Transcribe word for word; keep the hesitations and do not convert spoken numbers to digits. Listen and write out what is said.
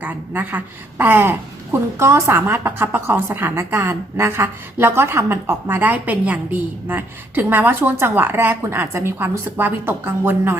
กันนะคะ แต่คุณก็สามารถประคับประคองสถานการณ์นะคะ แล้วก็ทำมันออกมาได้เป็นอย่างดีนะ ถึงแม้ว่าช่วงจังหวะแรกคุณอาจจะมีความรู้สึกว่าวิตกกังวลหน่อย